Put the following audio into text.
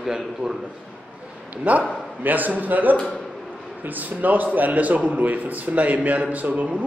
ያለው ጦርነት። እና የሚያስቡት ነገር ፍልስፍና ውስጥ ያለ ሰው ሁሉ ወይ ፍልስፍና የሚያነብ ሰው በሙሉ።